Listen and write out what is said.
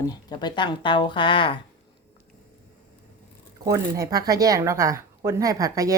จะไปตั้งเตาค่ะ คนให้ผักขะแยงเนาะค่ะ คนให้ผักขะแย